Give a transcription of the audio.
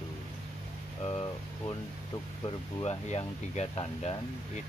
Untuk berbuah yang 3 tandan.